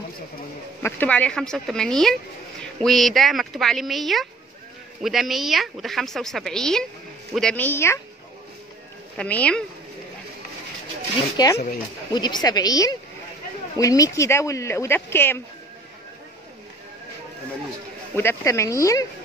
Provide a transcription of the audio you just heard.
مكتوب عليه 85، وده مكتوب عليه 100، وده 100، وده 75، وده 100. تمام. دي بكام؟ 70. ودي ب70. والميكي ده وده بكام؟ 80. وده ب80.